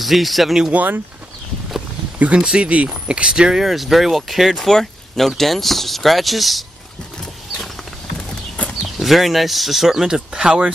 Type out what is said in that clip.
Z71. You can see the exterior is very well cared for. No dents or scratches. Very nice assortment of power